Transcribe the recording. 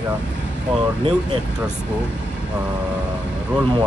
और new actors को role.